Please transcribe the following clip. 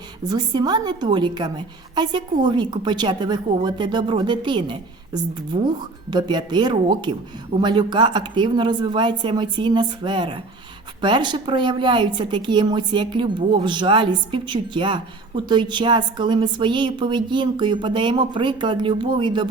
З усіма недоліками. А з якого віку почати виховувати добро дитини? З 2 до 5 років. У малюка активно розвивається емоційна сфера. Вперше проявляються такі емоції, як любов, жалість, співчуття. У той час, коли ми своєю поведінкою подаємо приклад любові до